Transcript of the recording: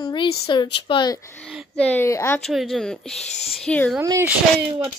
Research, but they actually didn't hear. Let me show you what's